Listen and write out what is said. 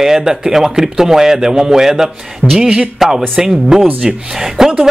É uma criptomoeda, é uma moeda digital, vai ser em BUSD. Quanto vai